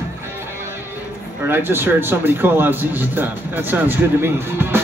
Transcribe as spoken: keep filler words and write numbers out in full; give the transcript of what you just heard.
All right, I just heard somebody call out Z Z Top. That sounds good to me.